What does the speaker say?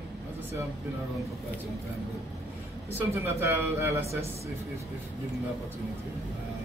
As I say, I've been around for quite some time, but it's something that I'll assess if given the opportunity.